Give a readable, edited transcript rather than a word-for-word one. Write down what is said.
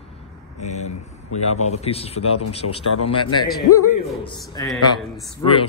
And we have all the pieces for the other one, so we'll start on that next. And wheels and wheels.